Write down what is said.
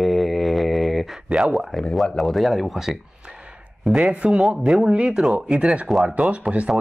De agua, me da igual, la botella la dibujo así. De zumo de 1 litro y 3 cuartos, pues esta